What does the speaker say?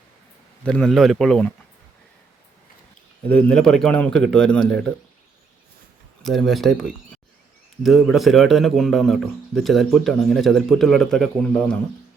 എന്തായാലും നല്ല വലിപ്പമുള്ള കൂണാണ്. ഇത് ഇന്നലെ പറിക്കുവാണെങ്കിൽ നമുക്ക് കിട്ടുമായിരുന്നു നല്ലതായിട്ട്. എന്തായാലും വേസ്റ്റായി പോയി. ഇത് ഇവിടെ സ്ഥിരമായിട്ട് തന്നെ കൂണുണ്ടാകുന്ന കേട്ടോ. ഇത് ചെതൽപ്പുറ്റാണ്. അങ്ങനെ ചെതൽപ്പുറ്റുള്ളിടത്തൊക്കെ കൂണുണ്ടാകുന്നതാണ്.